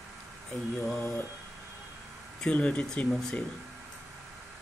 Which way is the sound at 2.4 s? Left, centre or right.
Centre.